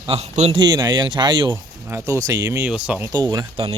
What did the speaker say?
อ่ะพื้นที่ไหนยังใช้อยู่นะฮะตู้สีมีอยู่ 2 ตู้นะตอนนี้